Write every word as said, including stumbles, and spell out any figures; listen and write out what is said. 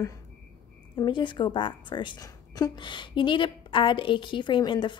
Let me just go back first. You need to add a keyframe in the